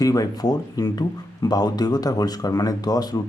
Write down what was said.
3/4 into বাহুর দৈর্ঘ্য তার হোল স্কোয়ার, মানে 10 রুট।